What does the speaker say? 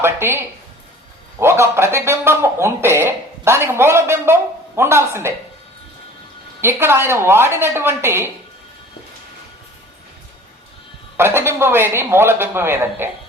కాబట్టి ఒక ప్రతిబింబం ఉంటే దానికి మూలబింబం ఉండాల్సిందే. ఇక్కడ ఆయన వాడినటువంటి ప్రతిబింబం ఏది, మూలబింబం ఏదంటే